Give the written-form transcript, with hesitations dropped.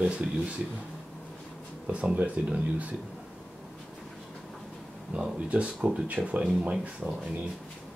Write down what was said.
Best to use it. But some vets, they don't use it. Now we just scope to check for any mites or any.